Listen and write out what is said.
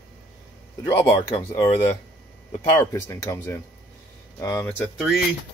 The drawbar comes, or the power piston comes in. It's a 3.